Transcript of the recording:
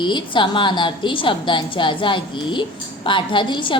समानार्थी शब्दांच्या जागी पाठातील शब्द.